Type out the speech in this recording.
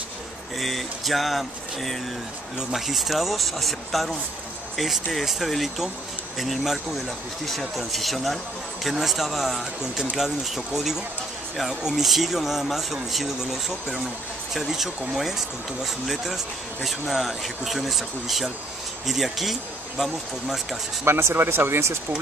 Ya los magistrados aceptaron este delito en el marco de la justicia transicional, que no estaba contemplado en nuestro código. Homicidio nada más, homicidio doloso, pero no, se ha dicho como es, con todas sus letras, es una ejecución extrajudicial. Y de aquí vamos por más casos. Van a ser varias audiencias públicas.